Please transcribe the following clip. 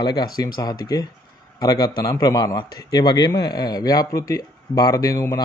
අස්වීම් සහතිකය අරගත්තා නම් ප්‍රමාණවත්. ඒ වගේම ව්‍යාපෘති භාර දෙන උවමනා.